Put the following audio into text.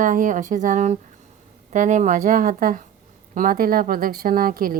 आहे असे जाणून त्याने माझ्या मातेला प्रदक्षिणा केली.